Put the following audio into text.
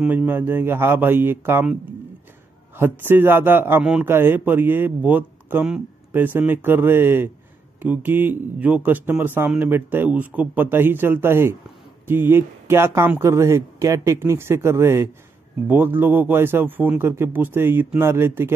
समझ में आ जाएगा, हाँ भाई ये काम हद से ज़्यादा अमाउंट का है, पर ये बहुत कम पैसे में कर रहे हैं, क्योंकि जो कस्टमर सामने बैठता है उसको पता ही चलता है कि ये क्या काम कर रहे हैं, क्या टेक्निक से कर रहे हैं। बहुत लोगों को ऐसा फ़ोन करके पूछते हैं इतना लेते क्या।